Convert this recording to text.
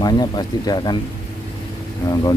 Semuanya pasti dia akan.